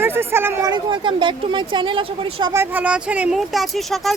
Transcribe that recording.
আসসালামু আলাইকুম, welcome back to my channel. আশা করি সবাই ভালো আছেন। এই মুহূর্তে আছি সকাল।